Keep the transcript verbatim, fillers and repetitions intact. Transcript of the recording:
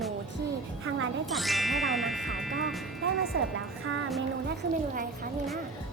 นูที่ทางร้านได้จัดมาให้เรานะคะ ก็ได้มาเสิร์ฟแล้วค่ะ เมนูแรกคือเมนูอะไรคะนีน่า?